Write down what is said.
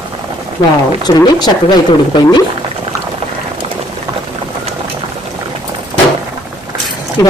Wow, చూడండి చక్కగా అయితే ఉడికిపోయింది.